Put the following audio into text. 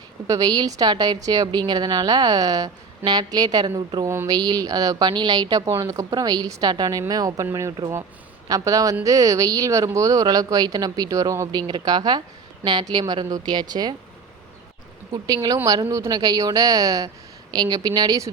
இப்போ வெயில் ஸ்டார்ட் ஆயிடுச்சு அப்படிங்கிறதுனால நேரத்துலேயே திறந்து விட்ருவோம். வெயில் அதை பனி லைட்டாக போனதுக்கப்புறம் வெயில் ஸ்டார்ட் ஆனதுமே ஓப்பன் பண்ணி விட்ருவோம். அப்போ தான் வந்து வெயில் வரும்போது ஓரளவுக்கு வயிற்று நப்பிட்டு வரும் அப்படிங்கிறதுக்காக நேரத்துலேயே மருந்து ஊற்றியாச்சு. குட்டிங்களும் மருந்து ஊற்றின கையோட எங்கள் பின்னாடியே.